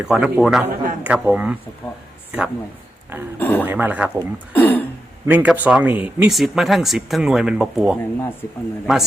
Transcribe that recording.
ก่อนนะปูเนาะครับผม เฉพาะ ครับ 10หน่วย ปูให้มาแล้วครับผม 1กับ2นี่มีสิทธิ์มาทั้ง10ทั้งหน่วยมันบ่ปู แม่นมา10อันหน่วย มา